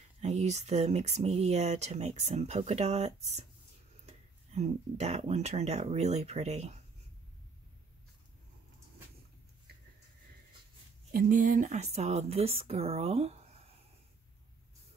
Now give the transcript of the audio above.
I used the mixed media to make some polka dots, and that one turned out really pretty. And then I saw this girl.